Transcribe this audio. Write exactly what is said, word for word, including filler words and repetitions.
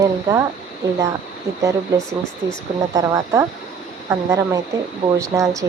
ఫైనల్గా ఇలా ఇద్దరు బ్లెస్సింగ్స్ తీసుకున్న తర్వాత అందరం అయితే భోజనాలు.